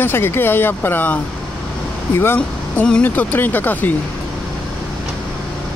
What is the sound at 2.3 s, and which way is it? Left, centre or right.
Speech, centre.